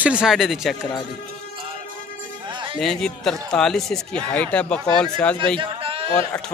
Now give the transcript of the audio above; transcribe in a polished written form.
दूसरी साइड है चेक करा दी। लें जी, 43 इसकी हाइट है बकौल फयाज भाई और।